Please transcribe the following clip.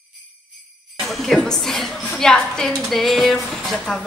Porque você não me atendeu. Já tava.